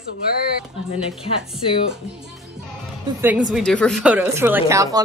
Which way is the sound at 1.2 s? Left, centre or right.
Centre.